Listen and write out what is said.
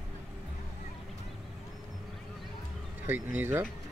Tighten these up.